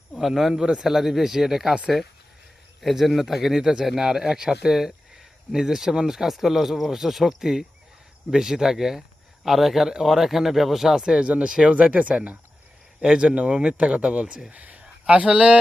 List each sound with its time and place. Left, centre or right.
0.2 s speech: centre
0.5 s speech: centre
0.9 s speech: centre
2.8 s speech: centre
11.0 s a man's voice: centre